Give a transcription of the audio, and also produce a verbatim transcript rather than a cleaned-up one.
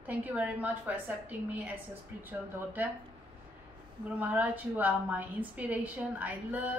Thank you very much for accepting me as your spiritual daughter. Guru Maharaj, you are my inspiration. I love